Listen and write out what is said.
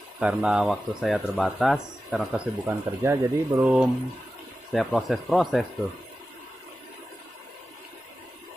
Karena waktu saya terbatas, karena kesibukan kerja, jadi belum saya proses-proses tuh.